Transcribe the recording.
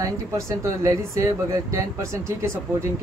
90% तो लेडीज है, मगर 10% ठीक है सपोर्टिंग।